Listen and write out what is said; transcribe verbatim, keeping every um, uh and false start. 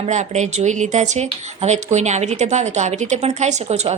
આપણે જોઈ લીધા છે. હવે કોઈને આવી રીતે ભાવે તો આવી રીતે પણ ખાઈ શકો છો.